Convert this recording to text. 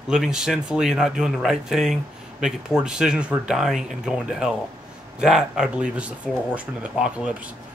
Living sinfully and not doing the right thing, making poor decisions, we're dying and going to hell. That, I believe, is the four horsemen of the apocalypse.